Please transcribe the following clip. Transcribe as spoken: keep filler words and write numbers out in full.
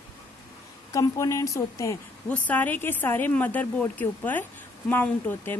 Components होते हैं वो सारे के सारे मदरबोर्ड के ऊपर माउंट होते हैं।